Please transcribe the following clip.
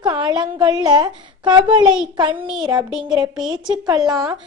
காலங்கள்ல கவலை, கண்ணீர் அப்படிங்கிற பேச்சுக்கெல்லாம்